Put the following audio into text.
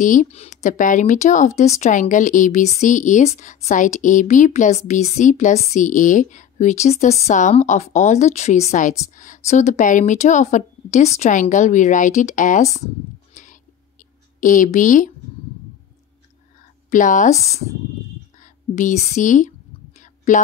The perimeter of this triangle ABC is side AB plus BC plus CA, which is the sum of all the three sides. So the perimeter of this triangle, we write it as AB plus BC plus